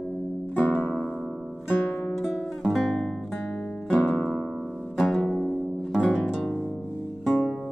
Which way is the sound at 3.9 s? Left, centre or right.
Left.